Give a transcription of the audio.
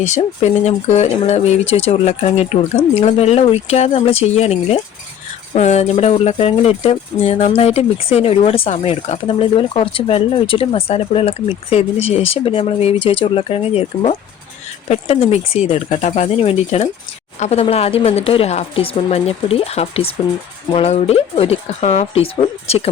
ശേഷം പിന്നെ നമുക്ക് നമ്മൾ വേവിച്ച് വെച്ച ഉരുളക്കിഴങ്ങ് ഇട്ട് കൊടുക്കാം. നിങ്ങൾ വെള്ളം ഒഴിക്കാതെ നമ്മൾ ചെയ്യുകയാണെങ്കിൽ നമ്മുടെ ഉരുളക്കിഴങ്ങിലിട്ട് നന്നായിട്ട് മിക്സ് ചെയ്യാൻ ഒരുപാട് സമയമെടുക്കും. അപ്പോൾ നമ്മളിതുപോലെ കുറച്ച് വെള്ളം ഒഴിച്ചിട്ട് മസാലപ്പൊടികളൊക്കെ മിക്സ് ചെയ്തതിന് ശേഷം പിന്നെ നമ്മൾ വേവിച്ച് വെച്ച ഉരുളക്കിഴങ്ങ് ചേർക്കുമ്പോൾ പെട്ടെന്ന് മിക്സ് ചെയ്തെടുക്കാം കേട്ടോ. അപ്പോൾ അതിന് വേണ്ടിയിട്ടാണ്. അപ്പോൾ നമ്മൾ ആദ്യം വന്നിട്ട് ഒരു ഹാഫ് ടീസ്പൂൺ മഞ്ഞൾപ്പൊടി, ഹാഫ് ടീസ്പൂൺ മുളക് പൊടി, ഒരു half teaspoon chicken.